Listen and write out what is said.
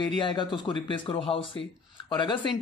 Very आएगा तो उसको रिप्लेस करो हाउ से। और अगर।